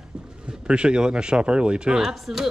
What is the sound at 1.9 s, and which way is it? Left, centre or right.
Speech, centre.